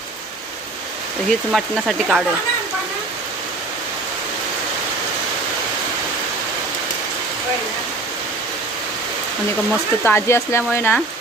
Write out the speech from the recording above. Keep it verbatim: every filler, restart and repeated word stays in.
तर हीच मटणासाठी काढूया. आणि का मस्त ताजी असल्यामुळे ना.